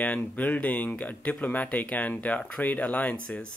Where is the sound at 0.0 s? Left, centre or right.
Left.